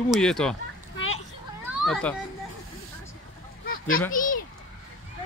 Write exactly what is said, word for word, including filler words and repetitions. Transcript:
Mouillé, toi. Ouais. Attends. Il y a